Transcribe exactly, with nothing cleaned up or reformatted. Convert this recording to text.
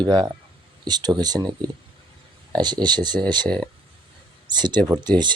বা স্ট্রোক হয়েছে নাকি, এসেছে, এসে সিটে ভর্তি হয়েছে।